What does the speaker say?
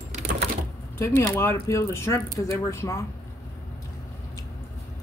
Took me a while to peel the shrimp because they were small.